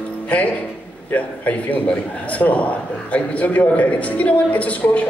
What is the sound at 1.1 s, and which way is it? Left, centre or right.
A man's voice, left.